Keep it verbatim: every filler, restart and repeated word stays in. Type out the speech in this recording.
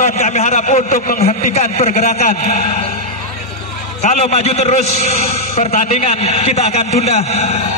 Kami harap untuk menghentikan pergerakan. Kalau maju terus pertandingan kita akan tunda.